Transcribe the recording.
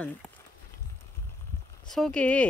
속이